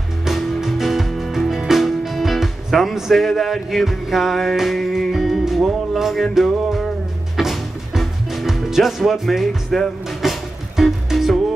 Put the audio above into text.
Some say that humankind won't long endure, but just what makes them so